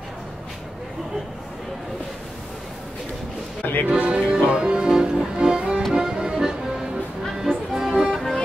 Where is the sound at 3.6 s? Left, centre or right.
Left.